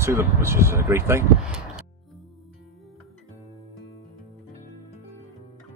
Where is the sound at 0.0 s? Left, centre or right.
Centre.